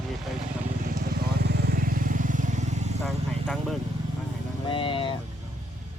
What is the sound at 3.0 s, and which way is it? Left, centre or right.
Speech, centre.